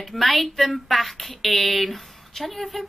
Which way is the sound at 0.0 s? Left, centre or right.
Centre.